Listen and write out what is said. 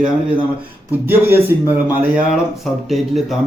വരുന്ന പുതിയ പുതിയ സിനിമകൾ മലയാളം സബ് ടൈറ്റിൽ,